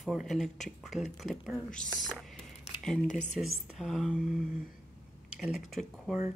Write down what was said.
For electric clippers, and this is the electric cord.